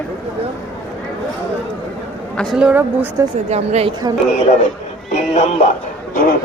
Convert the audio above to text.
আসলে ওরা বুঝতেছে যে আমরা এখানে নিয়ে যাবেন। 3 নাম্বার যিনি।